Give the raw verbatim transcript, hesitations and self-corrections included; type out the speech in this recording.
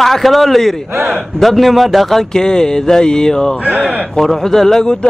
Waxaa kaloo la yidhi dadnimo dhaqankeeda iyo quruxda lagu.